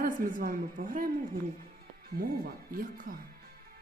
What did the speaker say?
Зараз ми з вами пограємо в гру "Мова яка?".